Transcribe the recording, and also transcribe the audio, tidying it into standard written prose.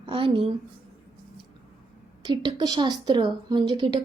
आणि कीटकशास्त्र म्हणजे.